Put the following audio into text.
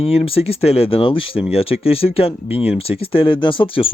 1028 TL'den alış işlemi gerçekleştirirken 1028 TL'den satışa.